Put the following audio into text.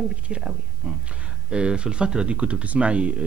بكتير قوي. في الفترة دي كنت بتسمعي.